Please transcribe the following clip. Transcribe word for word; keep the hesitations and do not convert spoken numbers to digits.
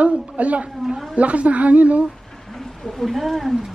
Ala, lakas ng hangin, oh. Uulan.